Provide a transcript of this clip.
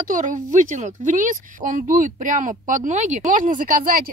Который вытянут вниз, он дует прямо под ноги. Можно заказать.